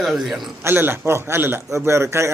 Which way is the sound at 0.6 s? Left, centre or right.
Right.